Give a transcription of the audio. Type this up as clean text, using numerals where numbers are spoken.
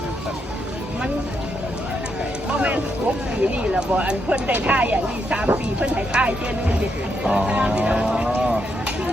มันบ่แม่น6 ปีนี่ละบ่อันเพิ่นได้ท่ายอันนี้3 ปีเพิ่นให้ท่ายเที่ยนึงนี่ อ๋อ